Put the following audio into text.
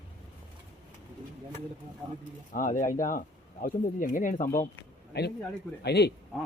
ആ അതെ, അതിന്റെ ആവശ്യം വരുന്നില്ല. എങ്ങനെയാണ് സംഭവം? അതിനേ.